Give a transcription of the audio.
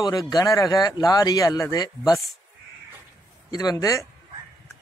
ஒரு கனரக லாரி அல்லது பஸ். இது வந்து.